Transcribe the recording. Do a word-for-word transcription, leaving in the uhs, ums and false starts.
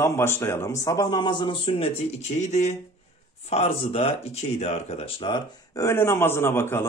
Başlayalım. Sabah namazının sünneti iki idi. Farzı da iki idi arkadaşlar. Öğle namazına bakalım.